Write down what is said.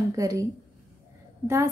Shankari.